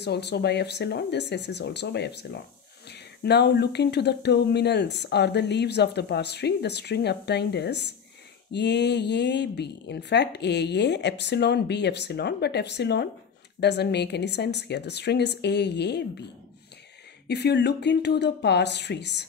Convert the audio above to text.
Also by epsilon, this S is also by epsilon. Now look into the terminals or the leaves of the parse tree. The string obtained is AAB. In fact, AA epsilon B epsilon, but epsilon doesn't make any sense here. The string is AAB. If you look into the parse trees,